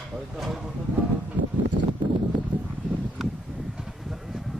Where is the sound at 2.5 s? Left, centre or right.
Right.